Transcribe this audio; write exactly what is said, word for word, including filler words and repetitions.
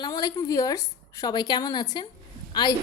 আসসালামু আলাইকুম ভিউয়ার্স, সবাই কেমন আছেন? আই.